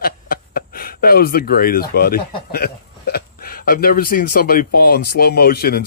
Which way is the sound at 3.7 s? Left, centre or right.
Left.